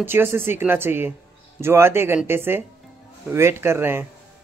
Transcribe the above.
पंछियों से सीखना चाहिए जो आधे घंटे से वेट कर रहे हैं।